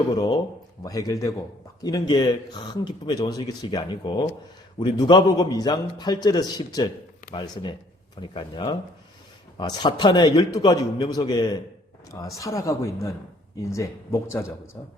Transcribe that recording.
뭐 해결되고 막 이런 게 큰 기쁨의 좋은 소식이 아니고 우리 누가복음 2장 8절에서 10절 말씀에 보니까요. 사탄의 12가지 운명 속에 살아가고 있는 인생, 목자죠. 그죠?